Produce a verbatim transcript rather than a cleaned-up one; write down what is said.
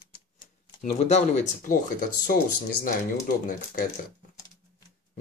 Но выдавливается плохо этот соус, не знаю, неудобная какая-то.